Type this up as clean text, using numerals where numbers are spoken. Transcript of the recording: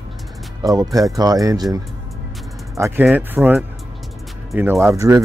of a PACCAR engine. I can't front, you know, I've driven.